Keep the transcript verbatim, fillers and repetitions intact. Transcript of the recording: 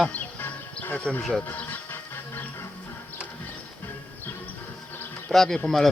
F M Z. Prawie pomalowane.